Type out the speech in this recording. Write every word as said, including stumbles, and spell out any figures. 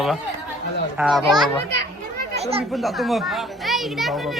बाबा, हा भाऊ बाबा. मी पण जातो मग. भाऊ बाबा.